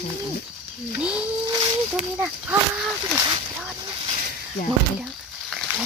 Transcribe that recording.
นี่ ตัวนี้นะ อ้าว ตัวนี้ครับ รอดเนี่ย อย่า บ่มีดอก